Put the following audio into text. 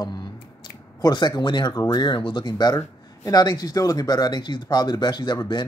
Caught a second win in her career and was looking better. And I think she's still looking better. I think she's probably the best she's ever been.